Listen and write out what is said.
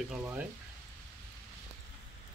Signal line.